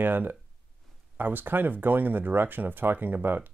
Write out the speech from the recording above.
And I was kind of going in the direction of talking about